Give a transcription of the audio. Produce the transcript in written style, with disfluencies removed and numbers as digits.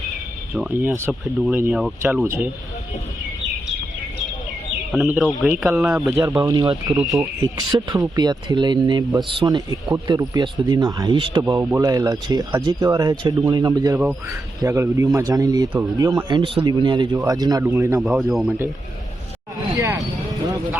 જો અહીંયા સફેદ ડુંગળીની આવક ચાલુ છે. અને મિત્રો, ગઈકાલના બજાર ભાવની વાત કરું તો 61 રૂપિયાથી લઈને 271 રૂપિયા સુધીના હાઈએસ્ટ ભાવ બોલાયેલા છે. આજે કેવા રહે છે ડુંગળીના બજાર ભાવ, તે આગળ વિડીયોમાં જાણી લઈએ. તો વિડીયોમાં એન્ડ સુધી બન્યા રહેજો આજના ડુંગળીના ભાવ જોવા માટે.